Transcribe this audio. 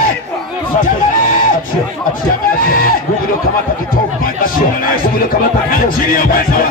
Sasa achia, achia, achia. Nguvu iliyokamata kitovu, achia. Nguvu iliyokamata kitovu. Achilia uwezo.